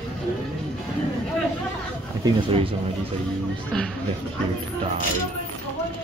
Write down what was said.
I think that's the reason why these are used and left here to die.